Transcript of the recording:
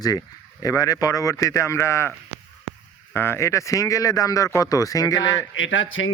জি, এবারে পরবর্তীতে আমরা এটা সিঙ্গেলের দাম দর কত? সিঙ্গেলে এটা।